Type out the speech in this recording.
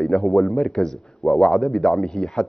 بينهم والمركز، ووعد بدعمه حتى.